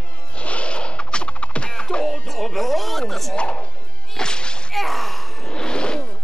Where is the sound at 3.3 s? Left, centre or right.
Left.